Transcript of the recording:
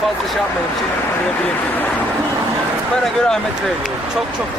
Fazla şey yapmadığım için bunu bilemiyorum. Bana göre Ahmet R diyorum. Çok çok.